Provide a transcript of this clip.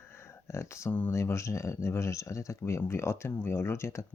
To są najważniejsze. Ale tak mówię o tym, mówię o ludzie, tak.